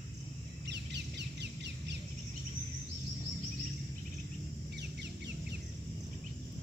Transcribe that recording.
(no speech)